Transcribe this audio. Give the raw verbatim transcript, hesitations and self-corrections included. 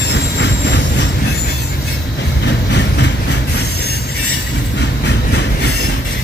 (no speech)